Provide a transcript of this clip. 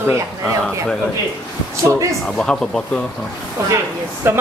Away, ah, like that okay ah? Correct. Okay. So this about half a bottle. Huh? Okay. Yes. The